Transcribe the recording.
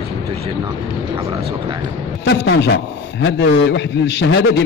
المنتوج ديالنا عبر أسواق العالم. حتى في طنجه هاد واحد الشهادة ديال.